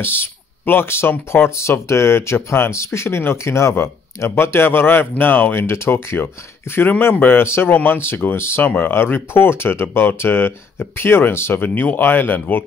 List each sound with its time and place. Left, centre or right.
0.0 s speech: left
1.3 s speech: left
4.2 s speech: left
7.2 s speech: left
7.4 s speech: left
7.7 s speech: left
8.4 s speech: left
8.6 s speech: left
11.6 s speech: left